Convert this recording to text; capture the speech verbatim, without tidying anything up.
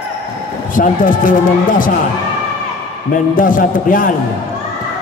Santos to Mendoza. Mendoza to Kial.